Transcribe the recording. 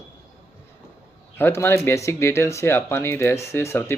હવે તમારે basic details છે આપવાની રહેશે. સૌથી